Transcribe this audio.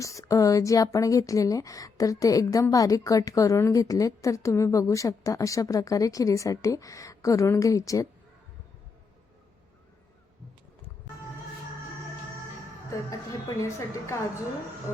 जे आपण घेतलेले तर ते एकदम बारीक कट करून घेतले. तर तुम्ही बघू शकता अशा प्रकारे खिरीसाठी करून घ्यायचे. तर आता हे पनीरसाठी काजू.